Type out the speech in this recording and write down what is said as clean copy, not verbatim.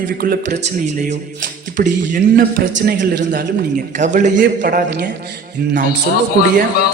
மனைவிக்குள்ள பிரச்சனை இல்லையோ, இப்படி என்ன பிரச்சனைகள் இருந்தாலும் நீங்கள் கவலையே படாதீங்க. நான் சொல்லக்கூடிய